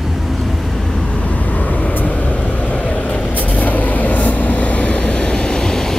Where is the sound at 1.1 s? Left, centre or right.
Left; by 5.9 s centre.